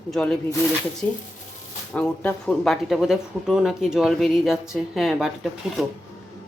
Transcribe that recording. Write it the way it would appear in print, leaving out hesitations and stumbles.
জলে ভিজিয়ে রেখেছি। আঙুরটা বাটিটা বোধহয় ফুটো নাকি জল বেরিয়ে যাচ্ছে। হ্যাঁ, বাটিটা ফুটো।